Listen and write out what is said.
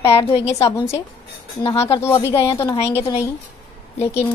पैर धोएंगे साबुन से। नहा कर तो वो अभी गए हैं तो नहाएंगे तो नहीं, लेकिन।